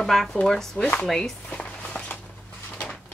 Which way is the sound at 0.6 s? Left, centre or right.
Centre.